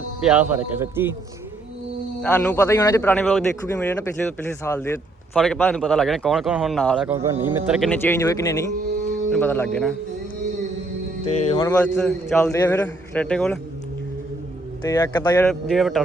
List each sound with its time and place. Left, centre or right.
0.3 s a man's voice: centre
2.2 s a man's voice: centre
11.4 s a man's voice: centre
14.8 s a man's voice: centre
15.4 s a man's voice: centre